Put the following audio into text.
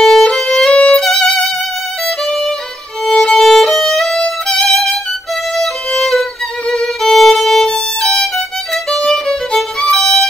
(no speech)